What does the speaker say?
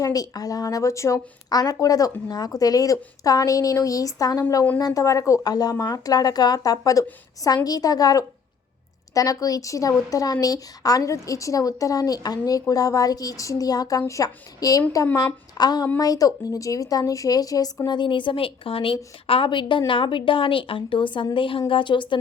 అలా అనవచ్చు అనకూడదు నాకు తెలియదు, కానీ నేను ఈ స్థానంలో ఉన్నంత వరకు అలా మాట్లాడక తప్పదు. సంగీత గారు తనకు ఇచ్చిన ఉత్తరాన్ని, అనిరుద్ ఇచ్చిన ఉత్తరాన్ని అన్నీ కూడా వారికి ఇచ్చింది ఆకాంక్ష. ఏమిటమ్మా ఆ అమ్మాయితో నేను జీవితాన్ని షేర్ చేసుకున్నది నిజమే, కానీ ఆ బిడ్డ నా బిడ్డ అని అంటూ సందేహంగా చూస్తున్న.